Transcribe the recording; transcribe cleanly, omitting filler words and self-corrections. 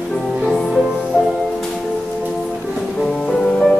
(no speech)